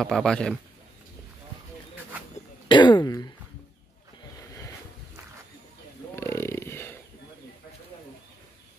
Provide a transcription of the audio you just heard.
Apa-apa Sam.